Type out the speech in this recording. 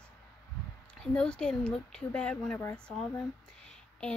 And those didn't look too bad whenever I saw them. And